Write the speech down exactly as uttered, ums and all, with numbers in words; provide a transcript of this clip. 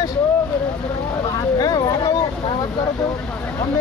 ए, वाटो, काय बात करो तो?